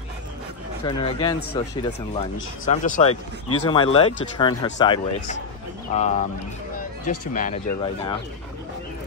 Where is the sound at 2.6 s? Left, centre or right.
Left.